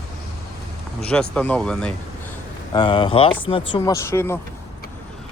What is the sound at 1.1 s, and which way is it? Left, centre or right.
Speech, centre.